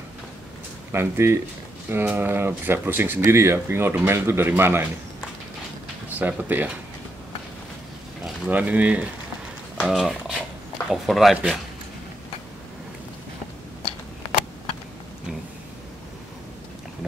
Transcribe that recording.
Nanti bisa browsing sendiri ya, King of the Mile itu dari mana ini. Saya petik ya. Nah, kebetulan ini overripe ya.